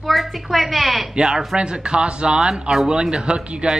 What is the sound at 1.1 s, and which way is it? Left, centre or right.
Speech, centre.